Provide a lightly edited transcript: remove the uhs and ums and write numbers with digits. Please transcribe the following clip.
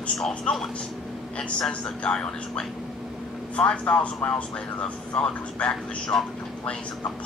Installs new ones and sends the guy on his way. 5,000 miles later, the fella comes back to the shop and complains that the